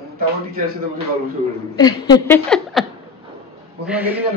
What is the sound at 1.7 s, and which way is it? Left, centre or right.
Speech, centre.